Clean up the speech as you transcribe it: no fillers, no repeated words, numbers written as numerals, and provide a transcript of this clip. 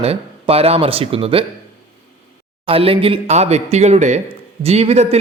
പരാമർശിക്കുന്നത്. അല്ലെങ്കിൽ ആ വ്യക്തികളുടെ ജീവിതത്തിൽ.